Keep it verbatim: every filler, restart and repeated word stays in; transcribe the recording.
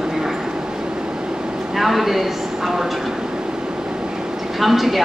America. Now it is our turn to come together.